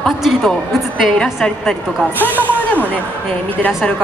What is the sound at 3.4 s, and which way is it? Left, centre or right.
Speech, centre.